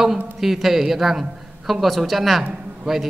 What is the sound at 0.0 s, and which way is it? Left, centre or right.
A man's voice, centre.